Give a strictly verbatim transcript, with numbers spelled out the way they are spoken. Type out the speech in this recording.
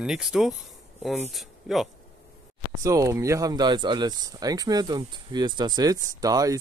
Nichts durch und ja. So, wir haben da jetzt alles eingeschmiert und wie es da seht, da ist